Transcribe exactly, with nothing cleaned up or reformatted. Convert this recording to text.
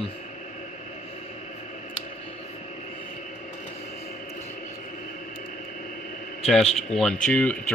Test one, two, three.